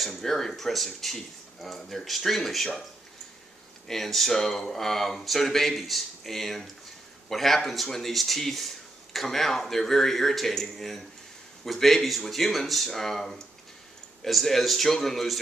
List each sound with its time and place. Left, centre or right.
0.0 s speech: centre
3.8 s speech: centre